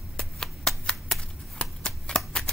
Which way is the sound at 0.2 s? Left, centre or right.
Centre.